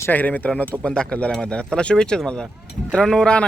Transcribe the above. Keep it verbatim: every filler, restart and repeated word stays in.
शाहीर आहे मित्रांनो, तो पण दाखल झाला मैदानात. चला, शुभेच्छा तुम्हाला मित्रांनो. राणा.